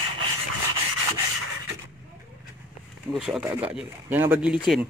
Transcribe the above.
Gosok agak-agak je. Jangan bagi licin.